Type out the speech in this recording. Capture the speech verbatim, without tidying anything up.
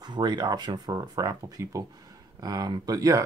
Great option for, for Apple people. Um, but yeah.